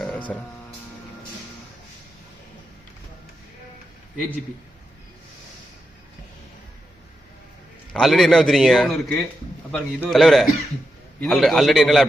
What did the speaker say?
Sir. 8 GB. Already என்ன வச்சிருக்கீங்க? ஒன்று இருக்கு பாருங்க, இது தலைவரே. ஆல்ரெடி என்ன?